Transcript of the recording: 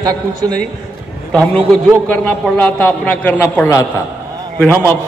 था कुछ नहीं, तो हम लोग को जो करना पड़ रहा था अपना करना पड़ रहा था। फिर हम।